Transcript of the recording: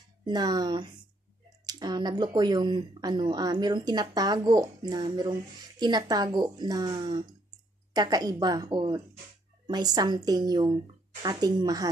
Na nagloko yung ano, merong tinatago na kakaiba o may something yung ating mahal.